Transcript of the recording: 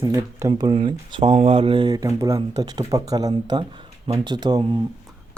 Temple ని స్వామివారి temple అంతా చుట్టుపక్కలంతా మంచుతో.